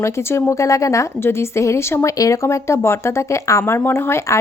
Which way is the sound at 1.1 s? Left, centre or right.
Left.